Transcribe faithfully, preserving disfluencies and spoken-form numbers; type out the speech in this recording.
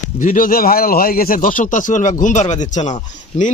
Video যে viral হয়ে গেছে, দর্শক তা সুবহান ভাই ঘুম পারবা দিচ্ছে না।